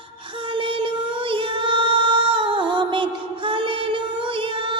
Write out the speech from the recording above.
Hallelujah, amen, hallelujah.